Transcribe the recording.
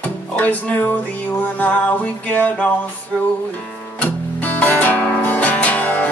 Always knew that you and I would get on through it.